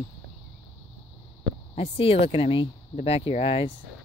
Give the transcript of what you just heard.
I see you looking at me, the back of your eyes.